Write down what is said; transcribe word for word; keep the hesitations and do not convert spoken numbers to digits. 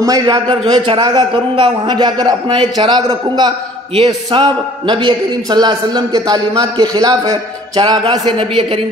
मैं जाकर जो है चरागा करूँगा, वहाँ जाकर अपना एक चराग रखूँगा। ये सब नबी करीम सल्लल्लाहु अलैहि वसल्लम के तालीमात के ख़िलाफ़ है। चरागाह से नबी करीम।